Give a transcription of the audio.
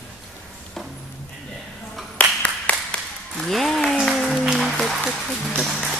Yay!